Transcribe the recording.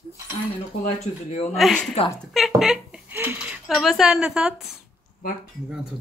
Aynen, o kolay çözülüyor. Ona alıştık artık. Baba sen de tat. Bak. Şimdi ben.